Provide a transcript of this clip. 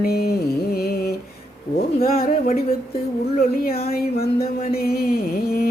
ஓங்கார வடிவத்து உள்ளொளியாய் வந்தவனே.